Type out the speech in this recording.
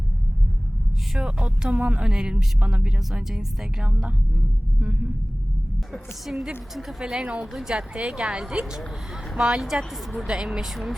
Şu Ottoman önerilmiş bana biraz önce Instagram'da. Hı. Şimdi bütün kafelerin olduğu caddeye geldik. Vali Caddesi burada en meşhurmuş.